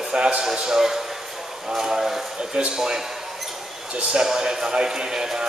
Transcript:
Faster. So at this point, just settling in the hiking and